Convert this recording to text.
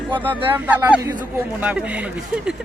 কথা দেন তাহলে আমি কিছু কমু না, কমু না কিছু।